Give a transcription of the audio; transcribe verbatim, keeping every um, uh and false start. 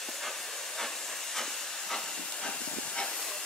(no speech)